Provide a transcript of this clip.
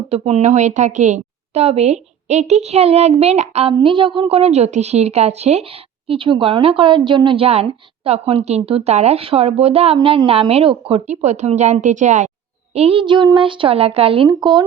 গুরুত্বপূর্ণ হয়ে থাকে। তবে এটি খেয়াল রাখবেন, আপনি যখন কোনো জ্যোতিষীর কাছে কিছু গণনা করার জন্য যান, তখন কিন্তু তারা সর্বদা আপনার নামের অক্ষরটি প্রথম জানতে চায়। এই জুন মাস চলাকালীন কোন